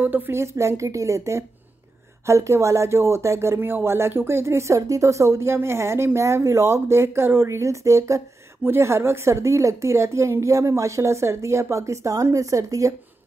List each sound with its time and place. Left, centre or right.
0.3 s a woman's voice: right
3.5 s a woman's voice: right
8.6 s a woman's voice: right